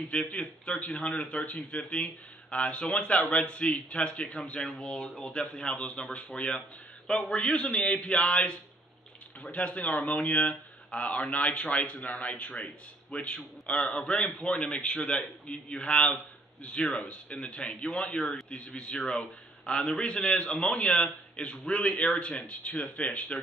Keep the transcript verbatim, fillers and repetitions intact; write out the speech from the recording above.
fifty, thirteen hundred to thirteen fifty. Uh, so once that Red Sea test kit comes in, we'll, we'll definitely have those numbers for you. But we're using the A P Is for testing our ammonia, uh, our nitrites, and our nitrates, which are, are very important to make sure that you, you have zeros in the tank. You want your these to be zero. Uh, and the reason is ammonia is really irritant to the fish. Their